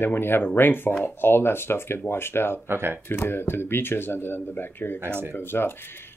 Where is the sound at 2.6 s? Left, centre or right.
Right.